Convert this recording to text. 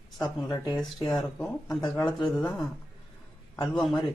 சாப்பிட நல்லா டேஸ்டியாக இருக்கும். அந்த காலத்தில் இதுதான் அல்வா மாதிரி.